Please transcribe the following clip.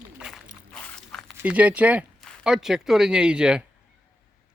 Idziecie? Chodźcie, który nie idzie?